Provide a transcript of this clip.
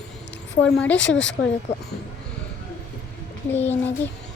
Fold ಮಾಡಿ ಸಿಗಿಸ್ಕೊಳ್ಬೇಕು ಕ್ಲೀನಾಗಿ.